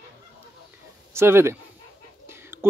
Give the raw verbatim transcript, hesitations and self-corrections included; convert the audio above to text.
Să vedem. Cu